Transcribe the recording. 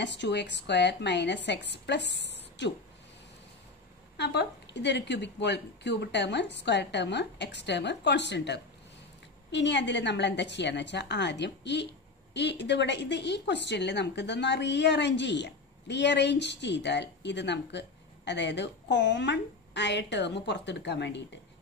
2x square minus x plus 2. അപ്പോൾ ഇതൊരു cubic ball, cube term, square term, x term, constant term. ഇനി അതിൽ നമ്മൾ എന്താ ചെയ്യാന്ന് വെച്ചാൽ ആദ്യം ഇതിവിടെ ഇത് ഈ ക്വസ്റ്റ്യനിൽ നമുക്ക് ഇതൊന്ന് റീഅറേഞ്ച് ചെയ്യാം. റീഅറേഞ്ച് ചെയ്താൽ ഇത് നമുക്ക്, അതായത് കോമൺ ആയ ടേം പുറത്തെടുക്കാൻ വേണ്ടിയിട്ട്.